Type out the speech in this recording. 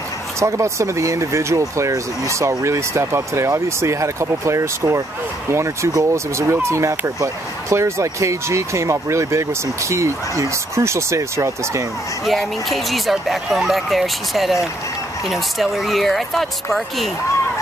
Talk about some of the individual players that you saw really step up today. Obviously, you had a couple players score one or two goals. It was a real team effort, but players like KG came up really big with some key, crucial saves throughout this game. Yeah, I mean, KG's our backbone back there. She's had a, stellar year. I thought Sparky,